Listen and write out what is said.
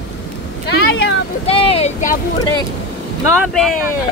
Calla, usted, te aburre. No, hombre.